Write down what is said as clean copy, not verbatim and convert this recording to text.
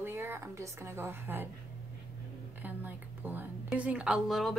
I'm just gonna go ahead and like blend. Using a little bit.